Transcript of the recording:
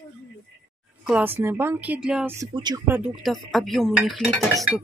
Классные банки для сыпучих продуктов. Объем у них литр.